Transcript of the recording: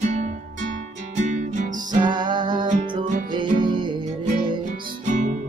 Santo eres tú.